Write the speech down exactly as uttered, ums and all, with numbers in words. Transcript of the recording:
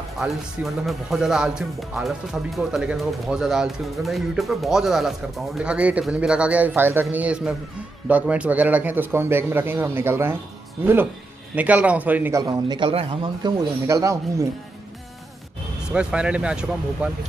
आलसी, मतलब मैं बहुत ज़्यादा आलसी हूँ। आलस तो सभी को होता है, लेकिन मेरे को बहुत ज़्यादा आलसी हूँ, मतलब मैं यूट्यूब पर बहुत ज़्यादा आलस करता हूँ। लिखा गया टिफिन भी रखा गया, फाइल रखनी है, इसमें डॉक्यूमेंट्स वगैरह रखे हैं, तो उसको हम बैग में रखेंगे। हम निकल रहे हैं, मिलो निकल रहा हूँ, सॉरी निकल रहा हूँ, निकल रहे हैं हम हम क्यों बोल रहे हैं, निकल रहा हूँ मैं। So guys finally मैं आ चुका हूँ भोपाल।